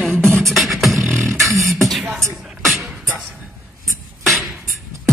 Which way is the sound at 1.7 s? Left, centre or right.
Centre.